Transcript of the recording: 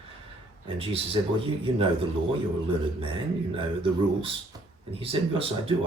And Jesus said, well, you know the law, you're a learned man, you know the rules. And he said, yes, I do.